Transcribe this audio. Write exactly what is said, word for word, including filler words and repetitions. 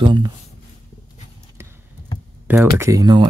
Done. Bear, okay, you know what?